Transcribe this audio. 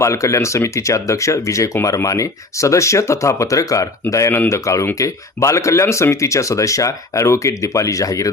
बालकल्याण समितीचे अध्यक्ष विजयकुमार माने, सदस्य तथा पत्रकार दयानंद काळुंके, बालकल्याण समितीच्या सदस्या ॲडव्होकेट दीपाली जहागीर.